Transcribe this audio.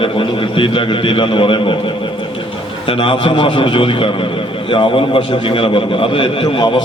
ഒന്നും കിട്ടിയില്ല കിട്ടിയില്ല എന്ന് പറയുമ്പോൾ ഞാൻ ആസൻ മാഷോട് ചോദിക്കാറുണ്ട്, ഈ ആവോലം ബഷീർ ഇങ്ങനെ പറഞ്ഞു, അത് ഏറ്റവും.